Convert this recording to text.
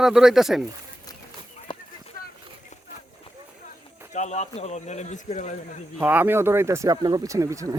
দৌড়াইতেছেন? চলো, আপনি হলো নাহলে মিস করে লাগবেন। হ্যাঁ, আমিও দৌড়াইতেছি আপনাকে পিছনে পিছনে।